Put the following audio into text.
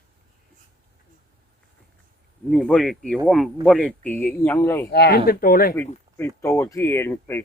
นี่บ่ได้ตีห้อมบ่ได้ตีอิหยังเลย เห็นเป็นโตเลย เป็นโตที่ไป